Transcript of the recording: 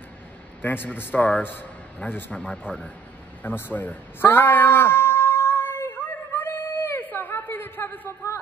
Dancing with the Stars, and I just met my partner, Emma Slater. Say hi, Emma! Hi, everybody! So happy that Trevor's my partner.